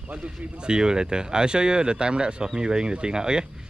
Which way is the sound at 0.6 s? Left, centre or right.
Right.